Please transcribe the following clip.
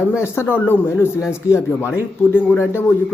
ပေမဲ့ဆက်တော့လုပ်မယ်လို့ဇီလန်စကီကပြောပါတယ်။ပူတင်ကိုယ်တိုင်တက်ဖို့ယူက